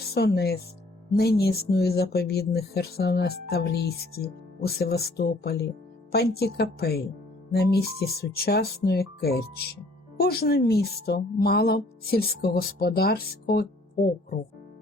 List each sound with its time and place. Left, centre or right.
0.1 s speech: left